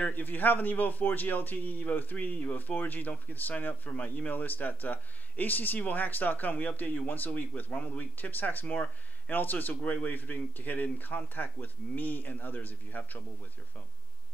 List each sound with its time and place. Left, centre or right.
0.0 s a man's voice: left